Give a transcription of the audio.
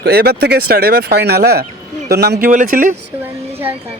এবার থেকে স্টার্ট, এবার ফাইনাল। হ্যাঁ, তোর নাম কি বলেছিলি? শুভেন্দু সরকার।